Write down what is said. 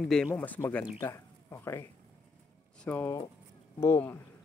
Demo, mas maganda. Okay. So, boom.